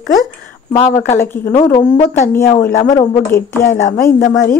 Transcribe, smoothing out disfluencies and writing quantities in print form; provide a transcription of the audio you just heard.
மாவை கலக்கிக்கணும். ரொம்ப தண்ணியாகவும் இல்லாமல் ரொம்ப கெட்டியாக இல்லாமல் இந்த மாதிரி.